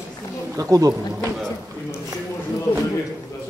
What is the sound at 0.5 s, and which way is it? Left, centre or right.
Speech, right.